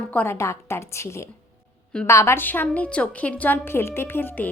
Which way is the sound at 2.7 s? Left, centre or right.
Left.